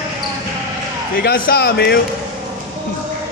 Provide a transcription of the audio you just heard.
時間30秒。